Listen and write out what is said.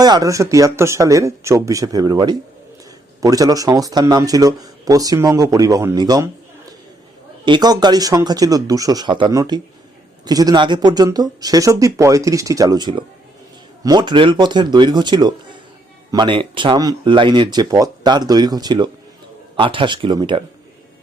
1873 সালের 24শে ফেব্রুয়ারি। পরিচালক সংস্থার নাম ছিল পশ্চিমবঙ্গ পরিবহন নিগম। একক গাড়ির সংখ্যা ছিল 257টি। কিছুদিন আগে পর্যন্ত, শেষ অবধি 35টি চালু ছিল। মোট রেলপথের দৈর্ঘ্য ছিল, মানে ট্রাম লাইনের যে পথ, তার দৈর্ঘ্য ছিল 28 কিলোমিটার।